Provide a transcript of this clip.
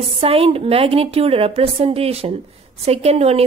Signed magnitude representation. Second one